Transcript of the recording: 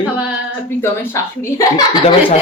বাবা, প্রীতমের শাশুড়ি। প্রীতমের।